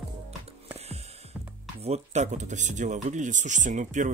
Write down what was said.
Вот так. Вот так вот это все дело выглядит. Слушайте, ну первый